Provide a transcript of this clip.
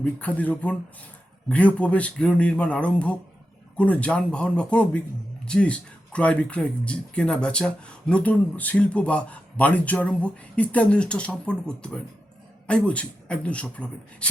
বৃক্ষাদি রোপণ, গৃহপ্রবেশ, গৃহ নির্মাণ আরম্ভ, কোনো যানবাহন বা কোনো জিনিস ক্রয় বিক্রয়, কেনা বেচা, নতুন শিল্প বা বাণিজ্য আরম্ভ ইত্যাদি অনুষ্ঠান সম্পন্ন করতে পারেন। আমি বলছি একদম সফল হবেন।